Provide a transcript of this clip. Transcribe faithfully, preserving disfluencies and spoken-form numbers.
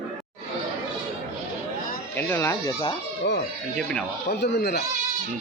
ఎంతనా జత? అని చెప్పినావా? పంతొమ్మిదిన్నర.